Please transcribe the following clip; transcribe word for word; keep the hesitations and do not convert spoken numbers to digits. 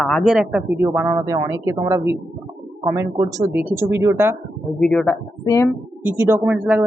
আগের একটা ভিডিও বানানোতে অনেকে তোমরা কমেন্ট করছো, দেখেছো ভিডিওটা, ওই ভিডিওটা সেম কী কী ডকুমেন্টস লাগবে।